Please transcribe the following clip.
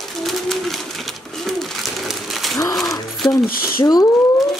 Some shoes?